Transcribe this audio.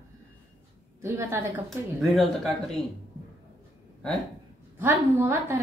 तू ही बता दे कब के गेल। भीड़ रहल तो का करी हैं? भर मुहवा तार।